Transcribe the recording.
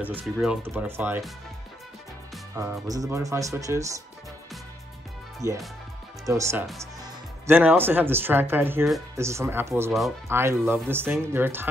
Let's be real, the butterfly, was it the butterfly switches? Yeah, those sets. Then I also have this trackpad here. This is from Apple as well. I love this thing. They're a